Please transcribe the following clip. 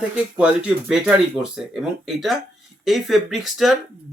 থেকে কোয়ালিটি বেটারই করছে। এবং এটা এই ফেব্রিক্সটার।